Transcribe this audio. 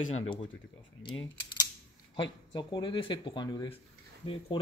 事なんで覚えておいてくださいね。はい。じゃあこれでセット完了です。で、これ。